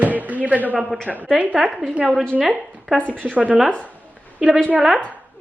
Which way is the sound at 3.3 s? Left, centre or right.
Right.